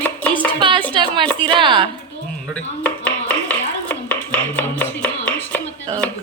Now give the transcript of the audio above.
ಇಷ್ಟು ಫಾಸ್ಟಾಗಿ ಮಾಡ್ತೀರಾ? ನೋಡಿ.